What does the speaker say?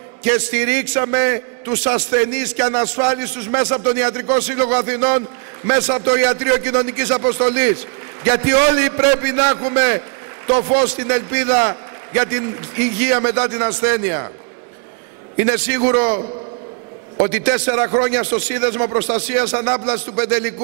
Και στηρίξαμε τους ασθενείς και ανασφάλιστους μέσα από τον Ιατρικό Σύλλογο Αθηνών, μέσα από το Ιατρείο Κοινωνικής Αποστολής. Γιατί όλοι πρέπει να έχουμε το φως, την ελπίδα για την υγεία μετά την ασθένεια. Είναι σίγουρο ότι 4 χρόνια στο Σύνδεσμο Προστασίας Ανάπλασης του Πεντελικού.